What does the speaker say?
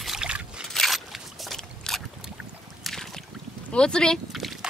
我这边。